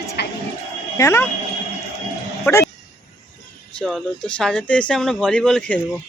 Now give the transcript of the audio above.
কেন ওটা? চলো তো সাজাতে এসে আমরা ভলিবল খেলবো।